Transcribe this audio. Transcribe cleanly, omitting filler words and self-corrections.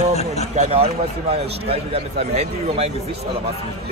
Und keine Ahnung, was die machen. Jetzt streichelt er mit seinem Handy über mein Gesicht, Alter, machst du mich.